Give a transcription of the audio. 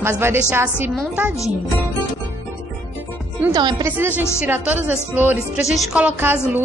Mas vai deixar assim montadinho. Então, é preciso a gente tirar todas as flores pra gente colocar as luzes.